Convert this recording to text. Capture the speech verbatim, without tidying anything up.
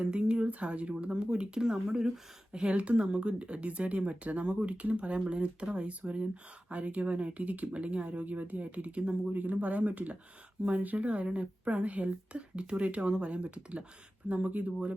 എന്തെങ്കിലും ഒരു സാഹചര്യം കൊണ്ട് നമുക്ക് ഒരിക്കലും നമ്മുടെ ഒരു ഹെൽത്ത് നമുക്ക് ഡിസൈഡ് ചെയ്യാൻ പറ്റില്ല. നമുക്ക് ഒരിക്കലും പറയാൻ പറ്റില്ല, ഞാൻ ഇത്ര വയസ്സ് വരെ ഞാൻ ആരോഗ്യവാനായിട്ടിരിക്കും അല്ലെങ്കിൽ ആരോഗ്യവതിയായിട്ടിരിക്കും, നമുക്കൊരിക്കലും പറയാൻ പറ്റില്ല. മനുഷ്യരുടെ കാര്യമാണ്, എപ്പോഴാണ് ഹെൽത്ത് ഡിറ്റോറിയേറ്റ് ആവുമെന്ന് പറയാൻ പറ്റത്തില്ല. അപ്പം നമുക്ക് ഇതുപോലെ.